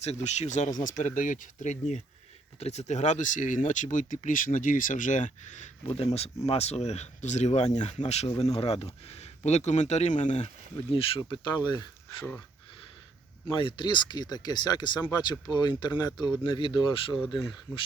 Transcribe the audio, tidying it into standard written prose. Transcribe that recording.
Цих дощів зараз нас передають 3 дні по 30 градусів і ночі будуть тепліші. Надіюся, вже буде масове дозрівання нашого винограду. Були коментарі в мене одні, що питали, що має тріски і таке всяке. Сам бачив по інтернету одне відео, що один мужчина.